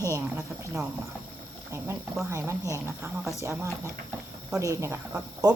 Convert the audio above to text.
แห้งนะคะพี่น้องเนาะให้มันบ่ให้มันแห้งนะคะเฮาก็สิเอามานะ พอดีเนี่ยก็อบ